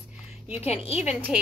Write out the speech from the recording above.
You can even take